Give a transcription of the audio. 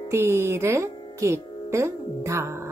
Tir kit dha.